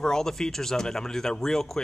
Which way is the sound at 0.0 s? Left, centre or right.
Centre.